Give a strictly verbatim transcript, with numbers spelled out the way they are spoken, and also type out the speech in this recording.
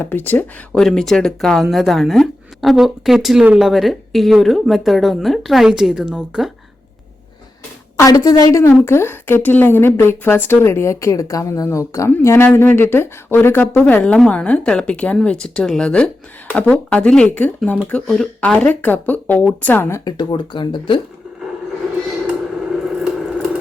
തിളപ്പിച്ച് ഒരുമിച്ച് എടുക്കാവുന്നതാണ്. അപ്പോൾ കെറ്റിലുള്ളവർ ഈ ഒരു മെത്തേഡ് ഒന്ന് ട്രൈ ചെയ്ത് നോക്കുക. അടുത്തതായിട്ട് നമുക്ക് കെറ്റിൽ എങ്ങനെ ബ്രേക്ക്ഫാസ്റ്റ് റെഡിയാക്കി എടുക്കാമെന്ന് നോക്കാം. ഞാൻ അതിന് വേണ്ടിയിട്ട് ഒരു കപ്പ് വെള്ളമാണ് തിളപ്പിക്കാൻ വെച്ചിട്ടുള്ളത്. അപ്പോൾ അതിലേക്ക് നമുക്ക് ഒരു അര കപ്പ് ഓട്സാണ് ഇട്ട് കൊടുക്കേണ്ടത്.